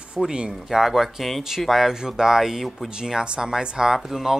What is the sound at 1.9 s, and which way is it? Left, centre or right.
Speech, centre.